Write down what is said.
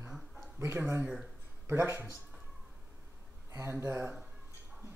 We can run your productions. And